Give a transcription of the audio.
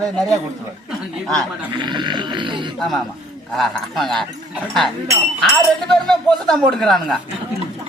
நிறைய கொடுத்துருவாரு. ஆ, ஆமா ஆமா, ஆமாங்க. ரெண்டு பேருமே போச தான் போட்டுக்கிறானுங்க.